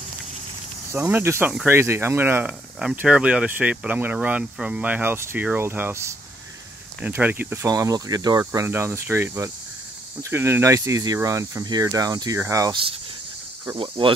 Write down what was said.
So I'm gonna do something crazy. I'm terribly out of shape, but I'm gonna run from my house to your old house and try to keep the phone. I'm looking like a dork running down the street, but I'm just gonna do a nice easy run from here down to your house, for what was.